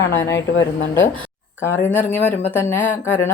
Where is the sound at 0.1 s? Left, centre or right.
Centre.